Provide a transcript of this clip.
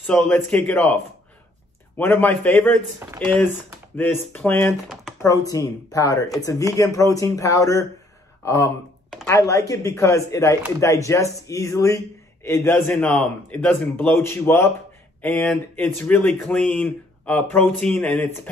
So let's kick it off. One of my favorites is this plant protein powder. It's a vegan protein powder. I like it because it digests easily. It doesn't bloat you up, and it's really clean protein, and it's